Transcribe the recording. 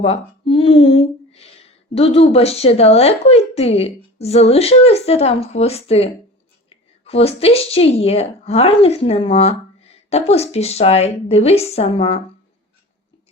Му. До дуба ще далеко йти? Залишилися там хвости? Хвости ще є, гарних нема. Та поспішай, дивись сама.